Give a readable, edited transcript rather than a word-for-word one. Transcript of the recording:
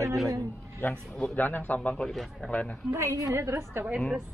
Lagi. Yang jangan yang sambang kalau gitu ya, yang lainnya. Enggak, ini aja terus cobain terus.